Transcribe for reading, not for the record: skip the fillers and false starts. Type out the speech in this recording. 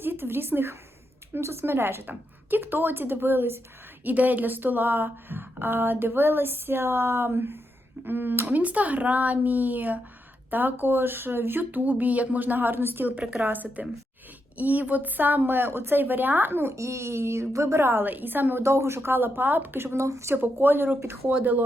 Сидіти в різних, ну, соцмережі там. Тіктоці дивилась ідеї для стола, дивилася в Інстаграмі, також в Ютубі, як можна гарно стіл прикрасити. І от саме оцей варіант, ну, і вибирала, і саме довго шукала папки, щоб воно все по кольору підходило.